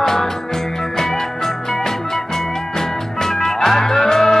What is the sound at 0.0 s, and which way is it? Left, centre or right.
Music, centre.